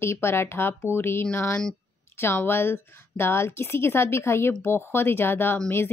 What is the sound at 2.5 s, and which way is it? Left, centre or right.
Speech, left.